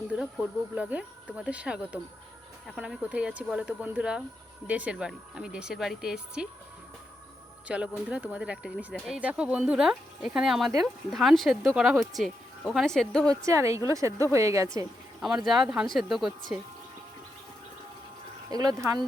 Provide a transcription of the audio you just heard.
বন্ধুরা, ফোরবউ ব্লগে তোমাদের স্বাগতম। এখন আমি কোথায় যাচ্ছি বলো তো বন্ধুরা? দেশের বাড়ি। আমি দেশের বাড়িতে এসেছি। চলো বন্ধুরা, তোমাদের একটা জিনিস দেখা। এই দেখো বন্ধুরা, এখানে আমাদের ধান সেদ্ধ করা হচ্ছে। ওখানে সেদ্ধ হচ্ছে আর এইগুলো সেদ্ধ হয়ে গেছে। আমার যা ধান সেদ্ধ করছে, এগুলো ধান।